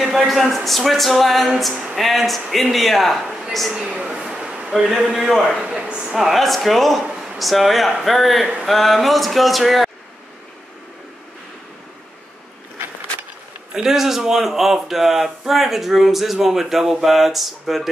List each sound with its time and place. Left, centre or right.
0.2 s a man's voice: centre
3.8 s a sound: centre
4.9 s speech: centre
5.6 s speech: centre
6.1 s speech: centre
13.7 s speech: centre